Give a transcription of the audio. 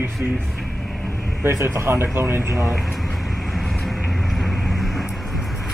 Basically, it's a Honda clone engine on it.